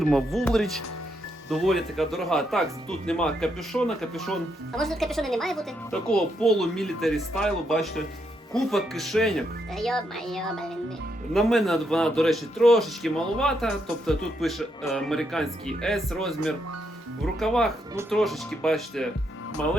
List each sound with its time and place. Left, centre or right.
0.0 s a man's voice: centre
17.4 s a man's voice: centre